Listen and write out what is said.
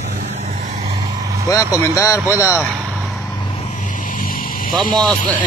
Puedan comentar, pueda. Estamos.